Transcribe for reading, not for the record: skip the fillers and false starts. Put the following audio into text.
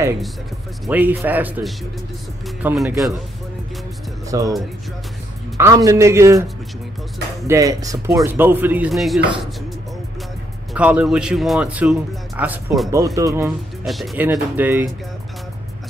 Way faster coming together. So I'm the nigga that supports both of these niggas. Call it what you want to. I support both of them. At the end of the day,